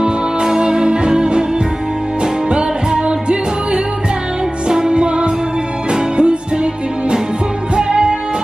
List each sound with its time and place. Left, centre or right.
0.0 s music: right
2.5 s music: right